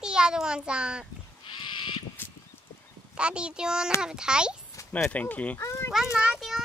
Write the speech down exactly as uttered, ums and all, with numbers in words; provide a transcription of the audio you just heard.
The other ones aren't. Daddy, do you want to have a taste? No, thank you. Grandma, do you